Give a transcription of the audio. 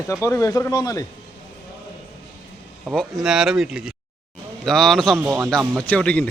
ചിലപ്പോൾ റിവേഴ്സ് എടുക്കേണ്ട വന്നാലേ. അപ്പോൾ നേരെ വീട്ടിലേക്ക്. ഇതാണ് സംഭവം. എന്റെ അമ്മച്ചി അവിടെ.